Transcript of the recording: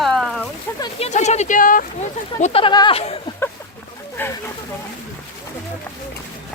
오늘 천천히 뛰어. 천천히 뛰어. 못 따라가.